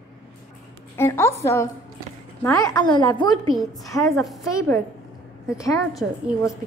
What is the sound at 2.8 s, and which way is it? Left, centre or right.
Speech, centre.